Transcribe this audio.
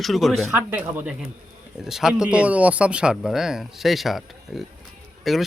শুরু করবেন। শার্ট দেখাবো, দেখেন। এই যে শার্ট তো অসাম শার্ট, মানে সেই শার্ট এগুলো।